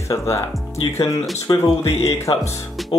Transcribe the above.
For that. You can swivel the ear cups all